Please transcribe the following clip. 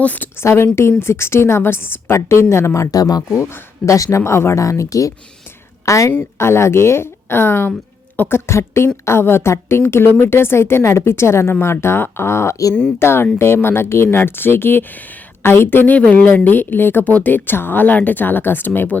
Almost 17-16 hours పట్టిందనమాట మాకు దర్శనం అవ్వడానికి. అండ్ అలాగే ఒక 13 కిలోమీటర్స్ అయితే నడిపించారన్నమాట. ఎంత అంటే మనకి నడిచేకి అయితేనే వెళ్ళండి, లేకపోతే చాలా అంటే చాలా కష్టమైపోతుంది.